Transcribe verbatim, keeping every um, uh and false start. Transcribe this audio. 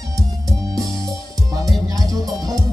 បាទនេះផ្ញើជូនបងធំ។